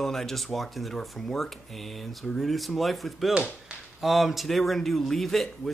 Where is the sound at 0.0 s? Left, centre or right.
Centre.